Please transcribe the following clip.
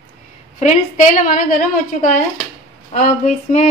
Friends, तेल हमारा गर्म हो चुका है। अब इसमें